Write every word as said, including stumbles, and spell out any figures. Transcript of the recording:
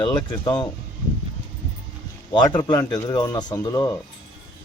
నెలల క్రితం water plant ఎదురుగా ఉన్న సందులో.